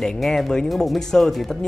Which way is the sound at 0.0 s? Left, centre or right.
Centre.